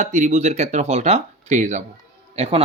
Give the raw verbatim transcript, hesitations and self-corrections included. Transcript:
ত্রিভুজের ক্ষেত্রফলটা পেয়ে যাব। এখন।